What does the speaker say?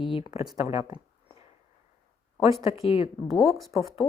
Її представляти. Ось такий блок з повтором.